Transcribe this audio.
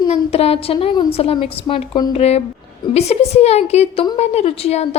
ನಂತರ ಚೆನ್ನಾಗಿ ಒಂದ್ಸಲ ಮಿಕ್ಸ್ ಮಾಡಿಕೊಂಡ್ರೆ ಬಿಸಿ ಬಿಸಿಯಾಗಿ ತುಂಬಾ ರುಚಿಯಾದ.